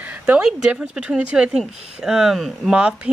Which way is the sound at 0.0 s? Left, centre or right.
Centre.